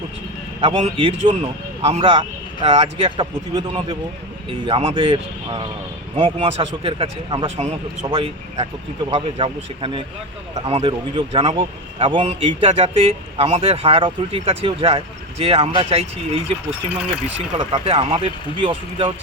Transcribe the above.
করছি এবং এর জন্য আমরা আজকে একটা প্রতিবেদনও দেব এই আমাদের মহকুমা শাসকের কাছে। আমরা সবাই একত্রিতভাবে যাব, সেখানে আমাদের অভিযোগ জানাবো এবং এইটা যাতে আমাদের হায়ার অথরিটির কাছেও যায় যে আমরা চাইছি এই যে পশ্চিমবঙ্গের বিশৃঙ্খলা, তাতে আমাদের খুবই অসুবিধা হচ্ছে।